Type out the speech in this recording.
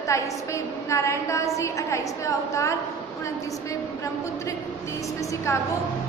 27 पे नारायण दास जी, 28 पे अवतार, 29 पे ब्रह्मपुत्र, 30 पे शिकागो।